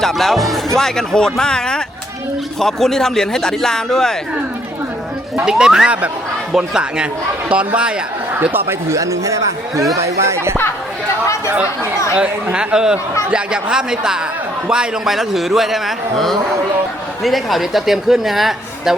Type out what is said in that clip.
จับแล้วไหว้กันโหดมากฮะ ขอบคุณที่ทำเหรียญให้ตาดิลามด้วย ติ๊กได้ภาพแบบบนสระไง ตอนไหว้อ่ะ เดี๋ยวต่อไปถืออันนึงให้ได้ป่ะ ถือไปไหว้อย่างเงี้ย เออเออฮะเอออยากภาพในสระไหว้ลงไปแล้วถือด้วยได้ไหม นี่ได้ข่าวเดี๋ยวจะเตรียมขึ้นนะฮะแต่